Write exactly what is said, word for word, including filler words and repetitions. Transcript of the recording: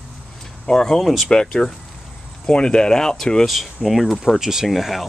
Our home inspector pointed that out to us when we were purchasing the house.